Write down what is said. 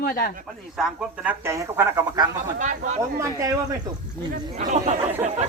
มันสิสร้างความตระหนักใจให้กับคณะกรรมการมา ผมมั่นใจว่าไม่สุก